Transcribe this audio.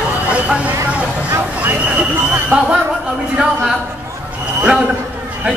ตอบว่ารส original ครับ เราจะให้